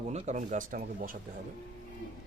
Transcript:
না, কারণ গাছটা আমাকে বসাতে হবে।